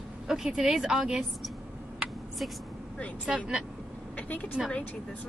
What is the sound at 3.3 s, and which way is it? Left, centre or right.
A woman's voice, centre.